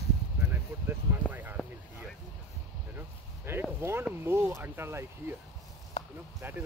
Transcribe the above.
When I put this one, my arm is here, you know, and it won't move until like here, you know, that is.